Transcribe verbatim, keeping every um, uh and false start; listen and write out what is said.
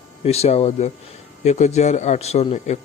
વિસાવદર એક હજાર આઠસો ને.